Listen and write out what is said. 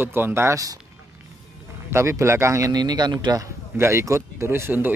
Ikut kontes, tapi belakangan ini kan udah nggak ikut. Terus untuk